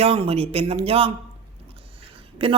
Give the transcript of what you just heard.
ยอง มื้อนี้เป็นลำยอง พี่น้